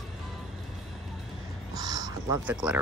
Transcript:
Oh, I love the glitter.